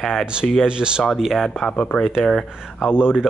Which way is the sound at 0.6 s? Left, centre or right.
Right.